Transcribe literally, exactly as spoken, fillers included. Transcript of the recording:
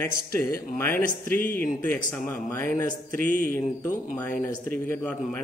Next minus three into x, minus three into minus three, we get what?